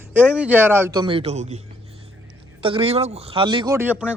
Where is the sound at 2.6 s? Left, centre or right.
Centre.